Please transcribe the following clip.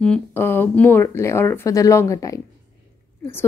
more or for the longer time. So